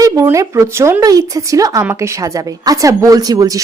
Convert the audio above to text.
বরুণের প্রচন্ড ইচ্ছা ছিল আমাকে সাজাবে। আচ্ছা বলছি বলছি।